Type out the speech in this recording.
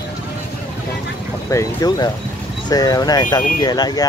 Mặt tiền trước nè, xe bữa nay người ta cũng về lai ra.